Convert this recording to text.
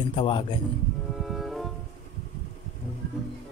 Tawagan.